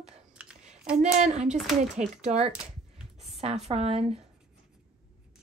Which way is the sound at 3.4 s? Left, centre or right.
Right.